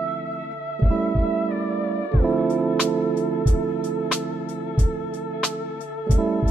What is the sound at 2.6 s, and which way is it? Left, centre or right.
Music, centre.